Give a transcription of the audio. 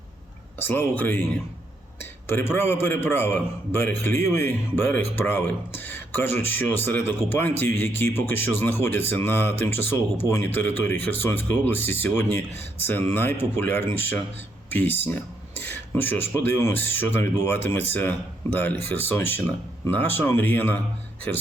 Слава Україні! Переправа, переправа, берег лівий, берег правий. Кажуть, що серед окупантів, які поки що знаходяться на тимчасово окупованій території Херсонської області, сьогодні це найпопулярніша пісня. Ну що ж, подивимось, що там відбуватиметься далі. Херсонщина. Наша омріяна Херсонщина.